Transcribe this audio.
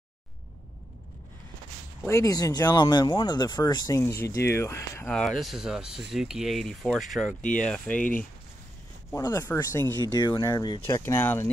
Ladies and gentlemen, one of the first things you do, this is a Suzuki 84 stroke DF80. One of the first things you do whenever you're checking out an